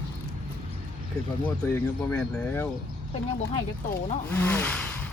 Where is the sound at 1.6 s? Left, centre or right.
Centre.